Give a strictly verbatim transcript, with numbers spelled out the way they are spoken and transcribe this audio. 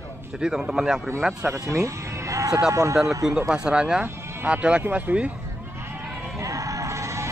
Jadi teman-teman yang berminat bisa ke sini. Setiap pon dan legi untuk pasarannya. Ada lagi Mas Dwi?